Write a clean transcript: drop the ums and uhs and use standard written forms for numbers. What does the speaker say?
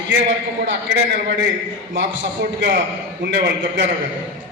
అయ్యే వరకు కూడా అక్కడే నిలబడి మాకు సపోర్ట్గా ఉండేవాళ్ళు దుర్గారావు గారు.